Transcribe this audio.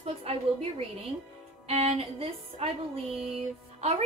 Books I will be reading, and this, I believe, I'll read.